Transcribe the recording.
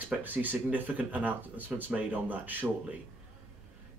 Expect to see significant announcements made on that shortly.